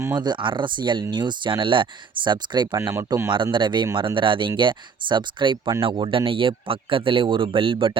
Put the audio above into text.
நமது அரசியல் நியூஸ் சேனலை சப்ஸ்கிரைப் பண்ண மட்டும் மறந்துடவே மறந்துடாதீங்க. சப்ஸ்கிரைப் பண்ண உடனேயே பக்கத்திலே ஒரு பெல் பட்டன்.